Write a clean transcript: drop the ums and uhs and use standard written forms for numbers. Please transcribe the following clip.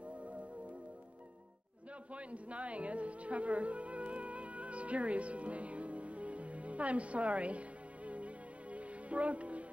There's no point in denying it. Trevor is furious with me. I'm sorry. Brooke.